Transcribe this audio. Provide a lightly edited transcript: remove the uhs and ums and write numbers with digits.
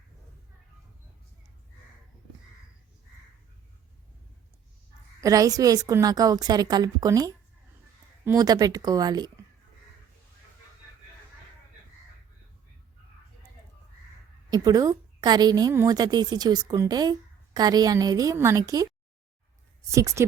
Rice వేసుకున్నాక ఒకసారి కలుపుకొని మూత పెట్టుకోవాలి. ఇప్పుడు కర్రీని మూత తీసి చూసుకుంటే కర్రీ అనేది మనకి 60.